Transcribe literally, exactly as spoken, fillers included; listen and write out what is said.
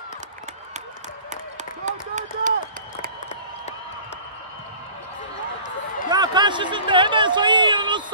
Dön dön dön. Ya karşısında hemen sayı Yunus.